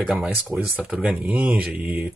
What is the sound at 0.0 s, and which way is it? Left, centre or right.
Speech, centre.